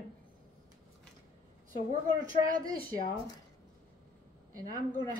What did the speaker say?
So we're going to try this, y'all. And I'm going to